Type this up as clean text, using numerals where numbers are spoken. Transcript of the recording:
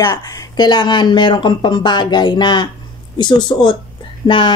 Kailangan meron kang pambagay na isusuot na.